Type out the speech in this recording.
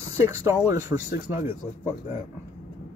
$6 for 6 nuggets. Like, fuck that.